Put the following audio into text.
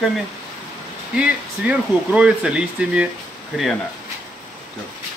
И сверху укроется листьями хрена. Всё.